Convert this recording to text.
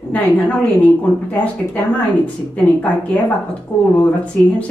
Näinhän oli, niin kuin te äsken mainitsitte, niin kaikki evakot kuuluivat siihen.